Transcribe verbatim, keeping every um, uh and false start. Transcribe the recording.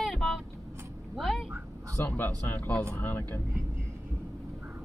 About what? Something about Santa Claus and Heineken.